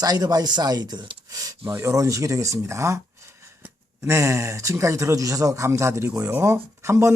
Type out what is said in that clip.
Side by side 뭐 이런 식이 되겠습니다. 네, 지금까지 들어주셔서 감사드리고요. 한번.